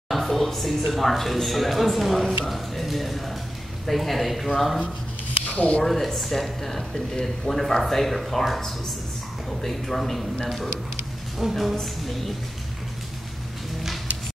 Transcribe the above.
Philip Sousa marches, so that was a lot of fun. And then they had a drum corps that stepped up and did one of our favorite parts was this little big drumming number. That was neat. Yeah.